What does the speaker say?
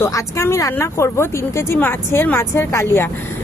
তো আজকে আমি রান্না করব 3 কেজি মাছের কালিয়া।